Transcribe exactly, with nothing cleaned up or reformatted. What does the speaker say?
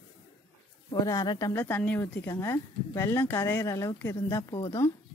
ஒரு அரை டம்ளர் தண்ணி ஊற்றிக்கோங்க. வெல்லம் கரையிற அளவுக்கு இருந்தால் போதும்.